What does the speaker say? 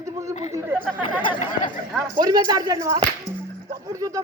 புழுத்திக்கிட்டு பொறுமையா தான் அடிச்சாடுவா. அப்படி சுத்த.